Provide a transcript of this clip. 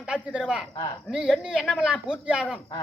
காட்சி தருவா. நீ எண்ணி எண்ணமெல்லாம் பூர்த்தியாகும்.